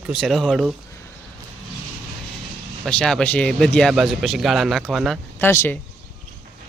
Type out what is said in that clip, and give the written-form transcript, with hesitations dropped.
છે રહોડું. પછી આ પછી બધી આ બાજુ પછી ગાળા નાખવાના થશે.